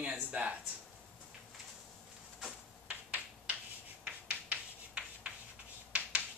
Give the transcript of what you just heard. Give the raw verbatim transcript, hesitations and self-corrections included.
As that.